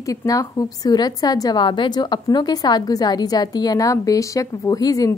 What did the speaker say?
कितना खूबसूरत सा जवाब है, जो अपनों के साथ गुजारी जाती है ना, बेशक वही ज़िंदगी।